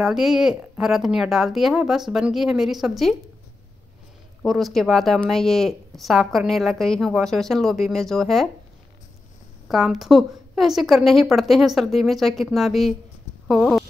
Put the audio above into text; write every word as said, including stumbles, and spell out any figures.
डाल दिया, ये हरा धनिया डाल दिया है, बस बन गई है मेरी सब्जी। और उसके बाद अब मैं ये साफ़ करने लग गई हूँ wash basin lobby में जो है। काम तो ऐसे करने ही पड़ते हैं सर्दी में, चाहे कितना भी हो।